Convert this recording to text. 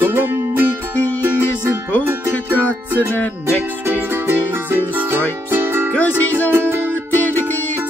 But one week he is in polka dots and then next week he's in stripes. 'Cause he's a dedicated.